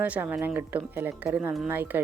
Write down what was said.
ശമനം കിട്ടും ഇലക്കറി നന്നായി.